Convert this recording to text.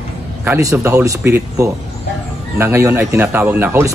College of the Holy Spirit po, na ngayon ay tinatawag na Holy